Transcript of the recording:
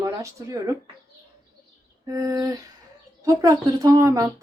Araştırıyorum. Toprakları tamamen.